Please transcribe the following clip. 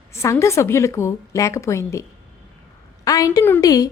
సంఘ సభ్యులకు లేకపోయింది. ఆ ఇంటి నుండి.